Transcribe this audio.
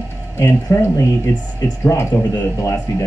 And currently, it's dropped over the last few decades.